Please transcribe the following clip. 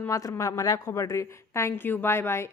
ಮಾತ್ರ ಮರ್ಯಾಕೆ ಹೋಗ್ಬೇಡ್ರಿ. Thank you, bye bye.